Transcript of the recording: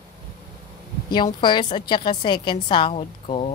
Yung first at saka second sahod ko.